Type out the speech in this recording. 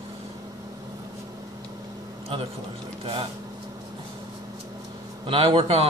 Other colors like that. When I work on